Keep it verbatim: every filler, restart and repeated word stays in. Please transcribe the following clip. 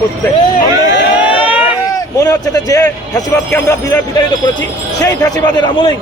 মনে হচ্ছে যে যে ফ্যাসিবাদকে আমরা বিতাড়িত করেছি, সেই ফ্যাসিবাদের আমলেই।